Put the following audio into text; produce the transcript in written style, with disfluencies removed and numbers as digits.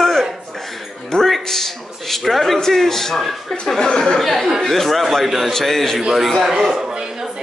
Bricks? Strapping? This rap life done changed you, buddy.